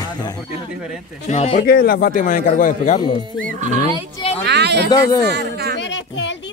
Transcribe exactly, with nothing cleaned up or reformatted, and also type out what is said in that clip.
Ah, no, porque eso es diferente. No, porque la Fátima se encargó de explicarlo. Ay, Entonces. Pero es que él